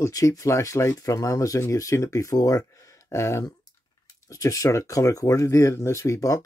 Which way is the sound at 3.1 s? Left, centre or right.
Left.